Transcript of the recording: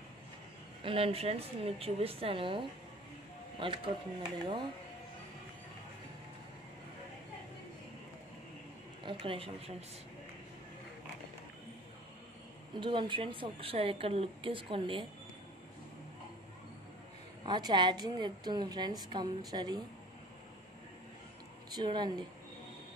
ఉండండి ఫ్రెండ్స్, మీకు చూపిస్తాను వర్క్ అవుతుందో లేదో. ఒక్క నిమిషం ఫ్రెండ్స్. ఇదిగోండి ఫ్రెండ్స్, ఒకసారి ఇక్కడ లుక్ చేసుకోండి. ఆ ఛార్జింగ్ ఎక్కుతుంది ఫ్రెండ్స్ కంపల్సరీ, చూడండి.